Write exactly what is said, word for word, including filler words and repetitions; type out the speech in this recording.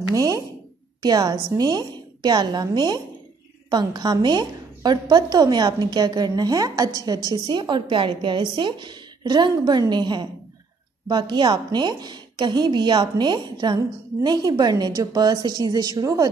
में, प्याज में, प्याला में, पंखा में और पत्तों में आपने क्या करना है, अच्छे अच्छे से और प्यारे प्यारे से रंग भरने हैं। बाकी आपने कहीं भी आपने रंग नहीं भरने। जो प से चीज़ें शुरू होती।